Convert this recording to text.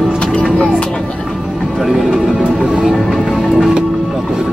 गाड़ी वाले की दुकान पे।